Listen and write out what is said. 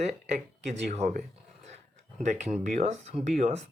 1 KG হবে। দেখেন বিয়স,